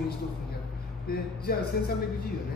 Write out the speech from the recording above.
に一つじゃん。で、じゃあ 1300G だね。